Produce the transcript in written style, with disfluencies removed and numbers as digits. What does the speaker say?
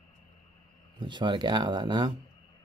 Let's try to get out of that now.